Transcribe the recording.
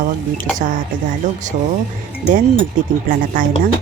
Tawag dito sa Tagalog. So, then magtitimpla na tayo ng